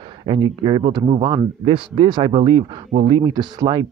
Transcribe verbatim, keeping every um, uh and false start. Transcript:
and you, you're able to move on. This, this I believe, will lead me to slide.